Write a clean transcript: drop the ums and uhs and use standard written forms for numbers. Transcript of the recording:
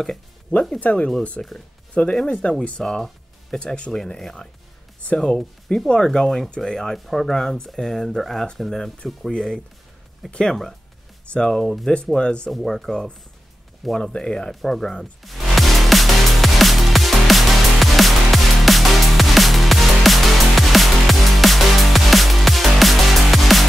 Okay, let me tell you a little secret. So the image that we saw, it's actually an AI. So people are going to AI programs and they're asking them to create a camera. So this was a work of one of the AI programs.